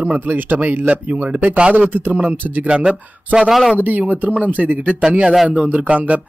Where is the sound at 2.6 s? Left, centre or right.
Right.